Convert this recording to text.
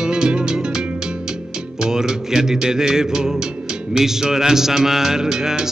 Porque a ti te debo mis horas amargas.